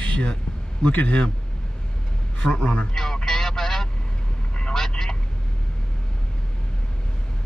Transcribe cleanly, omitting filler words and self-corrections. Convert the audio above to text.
Shit. Look at him. Front runner. You okay up ahead? In the red Jeep?